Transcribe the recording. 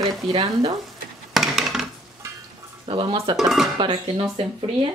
Retirando. Lo vamos a tapar para que no se enfríe.